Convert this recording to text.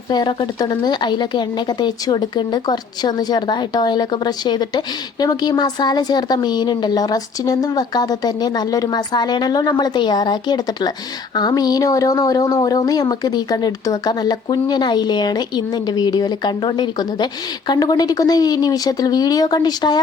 ഫെയറൊക്കെ എടുത്തോണ്ടെന്ന് അതിലൊക്കെ എണ്ണയൊക്കെ തേച്ച് കൊടുക്കുന്നുണ്ട്. കുറച്ചൊന്ന് ചെറുതായിട്ട് ഓയിലൊക്കെ ബ്രഷ് ചെയ്തിട്ട് നമുക്ക് ഈ മസാല ചേർത്ത മീനുണ്ടല്ലോ, റെസ്റ്റിനൊന്നും വെക്കാതെ തന്നെ നല്ലൊരു മസാലയാണല്ലോ നമ്മൾ തയ്യാറാക്കി എടുത്തിട്ടുള്ളത്. ആ മീൻ ഓരോന്ന് ഓരോന്ന് ഓരോന്ന് നമുക്ക് ഇതീ കണ്ട് എടുത്ത് വെക്കാം. നല്ല കുഞ്ഞൻ അയിലയാണ് ഇന്ന് എന്റെ വീഡിയോയിൽ കണ്ടുകൊണ്ടിരിക്കുന്ന ഈ നിമിഷത്തിൽ വീഡിയോ കണ്ടിഷ്ടമായ.